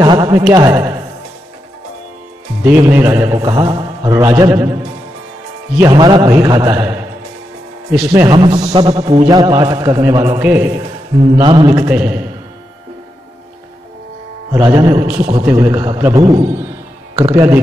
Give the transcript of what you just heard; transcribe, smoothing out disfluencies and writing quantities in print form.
हाथ में क्या है? देव ने राजा को कहा, राजन, ये हमारा बही खाता है। इसमें हम सब पूजा पाठ करने वालों के नाम लिखते हैं। राजा ने उत्सुक होते हुए कहा, प्रभु कृपया।